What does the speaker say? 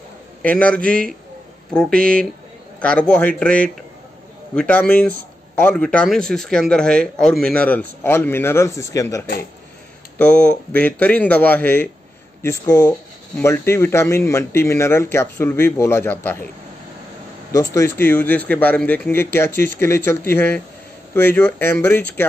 Energy, protein, carbohydrate, vitamins, all vitamins इसके अंदर है और minerals, all minerals इसके अंदर है। तो बेहतरीन दवा है जिसको multivitamin multi mineral capsule भी बोला जाता है। दोस्तों, इसके यूजेस के बारे में देखेंगे क्या चीज़ के लिए चलती है। तो ये जो एम्ब्रिज।